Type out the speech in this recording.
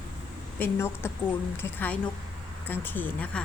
เป็นนกตระกูลคล้ายๆ นกกางเขนนะคะ